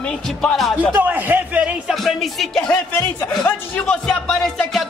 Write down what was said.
Mente parada. Então é referência pra MC que é referência. Antes de você aparecer aqui agora.